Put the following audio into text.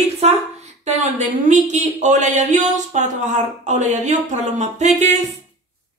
Tengo el de Mickey, hola y adiós, para trabajar hola y adiós para los más peques.